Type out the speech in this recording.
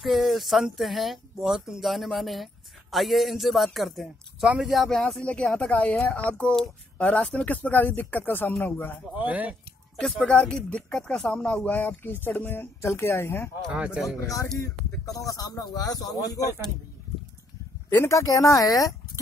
के संत हैं, बहुत जाने माने हैं, आइए इनसे बात करते हैं। स्वामी जी, आप यहाँ से लेके यहाँ तक आए हैं, आपको रास्ते में किस प्रकार की दिक्कत का सामना हुआ है? किस प्रकार की दिक्कत का सामना हुआ है? आप कीचड़ में चल के आए हैं। हाँ, बहुत प्रकार की दिक्कतों का सामना हुआ है स्वामी जी को। इनका कहना है।